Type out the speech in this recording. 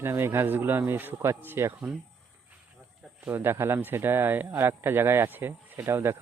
এই ঘাসগুলো আমি শুকাচ্ছি এখন, তো দেখালাম সেটা। আর একটা জায়গায় আছে, সেটাও দেখা।